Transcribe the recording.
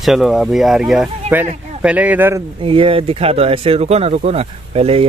चलो अभी आ गया। पहले इधर ये दिखा दो, ऐसे रुको ना, रुको ना, पहले।